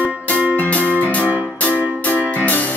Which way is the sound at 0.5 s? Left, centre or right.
Left.